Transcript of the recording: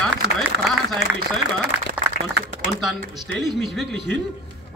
Ganzen Welt brauchen es eigentlich selber. Und dann stelle ich mich wirklich hin.